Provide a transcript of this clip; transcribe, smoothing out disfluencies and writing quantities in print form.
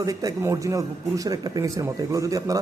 দেখতে একদম অরিজিনাল পুরুষের একটা পেনিসের মতো। এগুলো যদি আপনারা